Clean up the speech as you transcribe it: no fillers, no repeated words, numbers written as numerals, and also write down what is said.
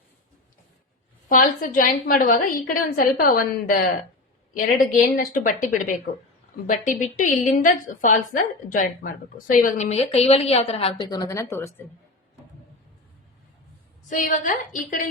Falls joint ಮಾಡುವಾಗ ಈ ಕಡೆ ಒಂದ್ ಸ್ವಲ್ಪ ಒಂದ್ 2 ಗೇನ್ನಷ್ಟು ಬಟ್ಟಿ ಬಿಡಬೇಕು. ಬಟ್ಟಿ ಬಿಟ್ಟು ಇಲ್ಲಿಂದ ಫಾಲ್ಸ್ ನ ಜಾಯಿಂಟ್ ಮಾಡಬೇಕು. ಸೊ ಇವಾಗ ನಿಮಗೆ ಕೈ ಹೊಲಿಗೆ ಯಾವ ತರ ಹಾಕ್ಬೇಕು ಅನ್ನೋದನ್ನ ತೋರಿಸ್ತೀನಿ. ಸೊ ಇವಾಗ ಈ ಕಡೆ.